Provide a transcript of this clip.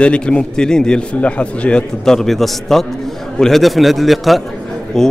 كذلك الممثلين ديال الفلاحة في جهة الدار البيضاء سطات. والهدف من هذا اللقاء.